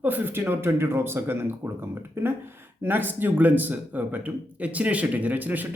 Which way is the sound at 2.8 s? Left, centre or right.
Right.